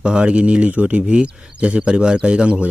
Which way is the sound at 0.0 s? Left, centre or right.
Right.